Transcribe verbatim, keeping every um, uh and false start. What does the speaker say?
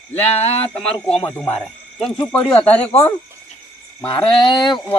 લે, આ તમારું કોમ હતું મારે. કેમ, શું પડ્યું અત્યારે કોમ? મારે.